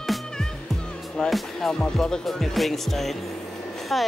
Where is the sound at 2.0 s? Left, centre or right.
Centre.